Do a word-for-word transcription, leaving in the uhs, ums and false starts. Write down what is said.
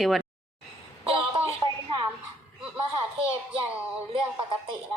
ว ก็ต้องไปหามหาเทพอย่างเรื่องปกตินะ